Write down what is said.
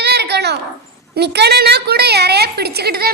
தான் இருக்கணும். நிக்கணும்னா கூட யாரையா பிடிச்சுக்கிட்டு தான்.